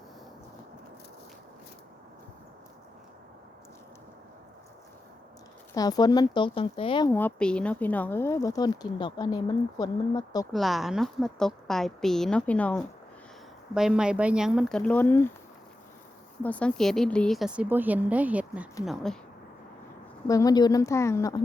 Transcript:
ถ้าฝนมันตกตั้งแต่หัวปีเนาะพี่น้องเอ้ย บ่ทนกินดอก อันนี้มันฝนมันมาตกหล้าเนาะ มาตกปลายปีเนาะพี่น้อง ใบไม้ใบหยังมันก็หล่น บ่สังเกตอีหลีก็สิบ่เห็นเด้อเห็ดนะพี่น้องเอ้ย เบิ่งมันอยู่นำทางเนาะ